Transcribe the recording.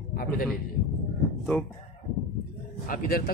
आप इधर लीजिए। तो आप इधर तक।